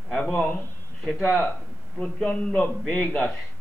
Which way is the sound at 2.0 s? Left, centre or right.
Left.